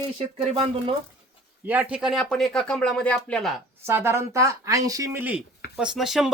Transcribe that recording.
शेतकरी बांधूंनो, या ठिकाणी आपण एका कमळामध्ये आपल्याला साधारणतः 80 मिली पासून 100.